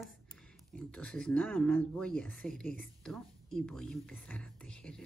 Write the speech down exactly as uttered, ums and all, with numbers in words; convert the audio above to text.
Entonces nada más voy a hacer esto y voy a empezar a tejer.